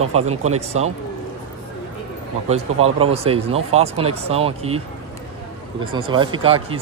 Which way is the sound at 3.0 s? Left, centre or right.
Centre.